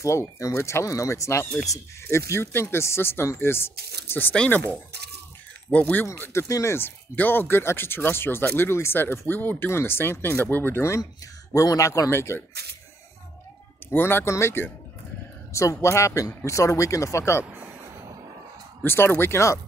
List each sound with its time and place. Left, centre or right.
0.0 s speech: left; by 6.0 s centre
6.4 s speech: left
7.2 s speech: left
11.5 s a man's voice: left
12.1 s speech: left
13.8 s speech: left
18.9 s speech: left